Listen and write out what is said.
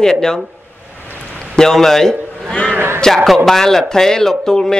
ញាតិញោម ញោមអើយ ចក្ខុបាលថេលោកទូល។